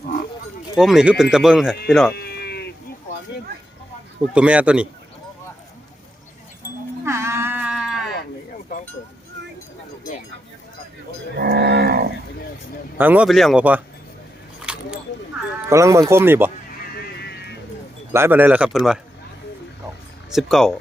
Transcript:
โคมนี่คือเป็นตะเบิงฮะพี่น้อง ลูกตัวแม่ตัวนี้ หางัวไปเลี้ยงบ่พ่อ กำลังเบิ่งโคมนี่บ่ หลายปานใดล่ะครับเพิ่นว่า 19